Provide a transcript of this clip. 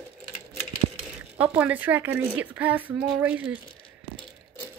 Up on the track, and he gets past some more racers.